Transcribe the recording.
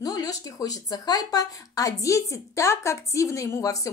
Но Лёшке хочется хайпа, а дети так активно ему во всем